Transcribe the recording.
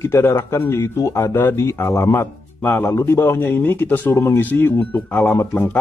Kita arahkan yaitu ada di alamat. Nah, lalu di bawahnya ini kita suruh mengisi untuk alamat lengkap.